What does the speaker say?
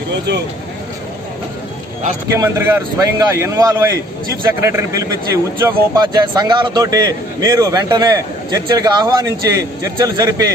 ఈరోజు రాష్ట్ర ముఖ్యమంత్రి గారు స్వయంగా ఇన్వాల్వ్ అయి చీఫ్ సెక్రటరీని పిలిపించి ఉద్యోగ ఉపాధ్యాయ సంఘాలతోటి మీరు వెంటనే చర్చలకు ఆహ్వానించి చర్చలు జరిపి.